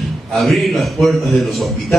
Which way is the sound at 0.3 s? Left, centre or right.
Centre.